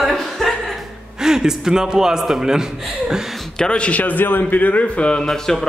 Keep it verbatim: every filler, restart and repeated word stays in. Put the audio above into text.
Из пенопласта, блин. Короче, сейчас сделаем перерыв на все.